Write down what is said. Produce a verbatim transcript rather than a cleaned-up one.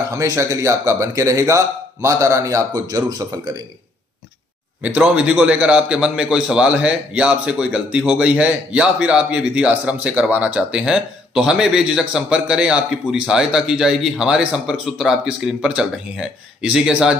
हमेशा के लिए आपका बन के रहेगा। माता रानी आपको जरूर सफल करेंगी। मित्रों, विधि को लेकर आपके मन में कोई सवाल है या आपसे कोई गलती हो गई है या फिर आप ये विधि आश्रम से करवाना चाहते हैं तो हमें बेझिझक संपर्क करें, आपकी पूरी सहायता की जाएगी। हमारे संपर्क सूत्र आपकी स्क्रीन पर चल रही हैं। इसी के साथ।